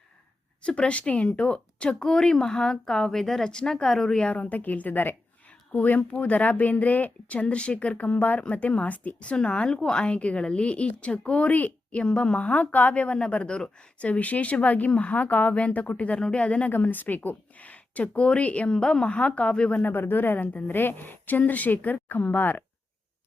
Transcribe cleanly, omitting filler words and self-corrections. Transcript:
So ಪ್ರಶ್ನೆ 8, ಚಕೋರಿ ಮಹಾಕಾವ್ಯದ ರಚನಾಕಾರರು ಯಾರು ಅಂತ ಕೇಳ್ತಿದ್ದಾರೆ. Kuvempu, Da Ra Bendre, Chandrashekhar Kambar ಮತ್ತು ಮಾಸ್ತಿ. ಸೊ 4 ಆಯ್ಕೆಗಳಲ್ಲಿ ಈ ಚಕೋರಿ ಎಂಬ ಮಹಾಕಾವ್ಯವನ್ನು ಬರೆದವರು. ಸೊ ವಿಶೇಷವಾಗಿ ಮಹಾಕಾವ್ಯ ಅಂತ ಕೊಟ್ಟಿದ್ದಾರೆ ನೋಡಿ, ಅದನ್ನು ಗಮನಿಸಬೇಕು. ಚಕೋರಿ ಎಂಬ ಮಹಾಕಾವ್ಯವನ್ನು ಬರೆದವರು ಯಾರಂತಂದರೆ ಚಂದ್ರಶೇಖರ್ ಕಂಬಾರ್.